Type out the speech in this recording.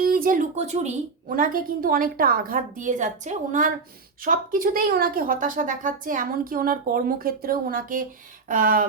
যে লুকোচুরি ওনাকে কিন্তু অনেকটা আঘাত দিয়ে যাচ্ছে। ওনার সব কিছুতেই ওনাকে হতাশা দেখাচ্ছে, এমনকি ওনার কর্মক্ষেত্রেও ওনাকে।